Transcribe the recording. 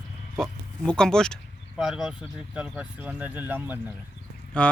मुक्काम पोस्ट? पारगाव सुद्रिक, तालुका श्रीगोंदा, जिल्हा अहमदनगर.